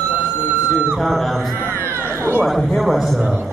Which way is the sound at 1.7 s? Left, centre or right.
Right.